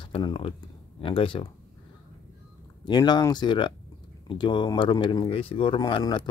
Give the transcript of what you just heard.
Sa panonood. Yan guys, oh. Yun lang ang sira. Medyo marumi-rumi guys. Siguro mga ano na to.